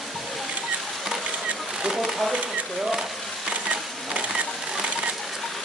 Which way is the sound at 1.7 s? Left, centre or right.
Centre.